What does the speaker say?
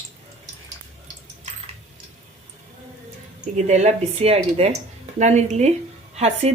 ಈಗ ಇದೆಲ್ಲ ಬಿಸಿಯಾಗಿದೆ. ನಾನಿಲ್ಲಿ ಹಸಿ.